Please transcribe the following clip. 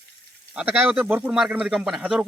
आता काय होतं, भरपूर मार्केटमध्ये कंपन्या हजारो.